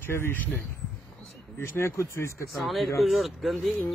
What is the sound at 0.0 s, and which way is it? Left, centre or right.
Speech, left.